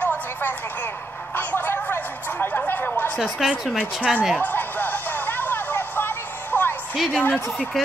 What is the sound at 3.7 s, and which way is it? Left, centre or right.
Speech, right.